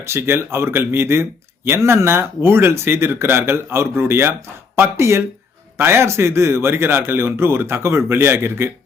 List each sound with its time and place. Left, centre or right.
0.0 s speech: right